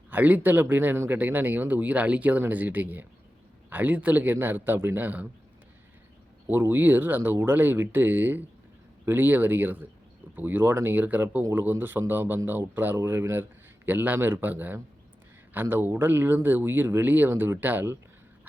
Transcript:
அழித்தல் அப்படின்னா என்னென்னு கேட்டிங்கன்னா, நீங்கள் வந்து உயிரை அழிக்கிறதுன்னு நினச்சிக்கிட்டீங்க. அழித்தலுக்கு என்ன அர்த்தம் அப்படின்னா, ஒரு உயிர் அந்த உடலை விட்டு வெளியே வருகிறது. இப்போ உயிரோடு நீங்கள் இருக்கிறப்போ உங்களுக்கு வந்து சொந்தம், பந்தம், உற்றார், உறவினர் எல்லாமே இருப்பாங்க. அந்த உடலிலிருந்து உயிர் வெளியே வந்து விட்டால்.